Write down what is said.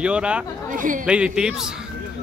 Llora, Lady Tips.